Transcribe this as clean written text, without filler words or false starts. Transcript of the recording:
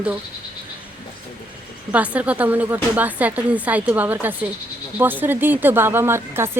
বাচ্চার কথা মনে করতো, বাচ্চা একটা জিনিস চাইতো বাবার কাছে, বছরের দিনই তো বাবা মার কাছে।